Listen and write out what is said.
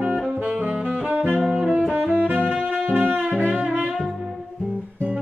(no speech)